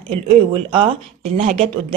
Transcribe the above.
ال E وال A لأنها جت قدام.